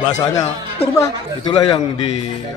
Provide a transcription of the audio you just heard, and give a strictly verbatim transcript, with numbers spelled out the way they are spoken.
Bahasanya turba. Itulah yang di.